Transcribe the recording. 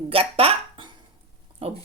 Gata. Of